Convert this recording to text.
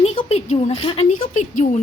นี่ก็ปิดอยู่นะคะ อันนี้ก็ปิดอยู่